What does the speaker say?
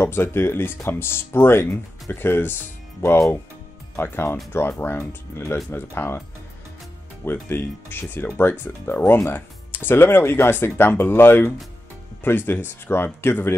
Jobs I do at least come spring, because, well, I can't drive around loads and loads of power with the shitty little brakes that are on there. So let me know what you guys think down below. Please do hit subscribe, give the video